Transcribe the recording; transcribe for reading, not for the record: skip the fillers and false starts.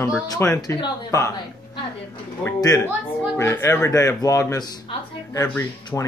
Number 25. We did it. We did every day of Vlogmas. Every 20.